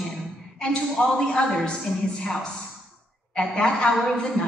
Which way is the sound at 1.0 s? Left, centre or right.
Centre.